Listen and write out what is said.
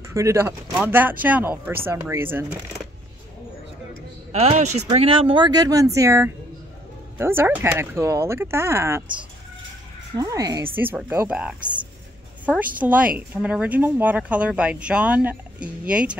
Put it up on that channel for some reason. Oh, she's bringing out more good ones here. Those are kind of cool. Look at that. Nice. These were go-backs. First Light from an original watercolor by John Yato.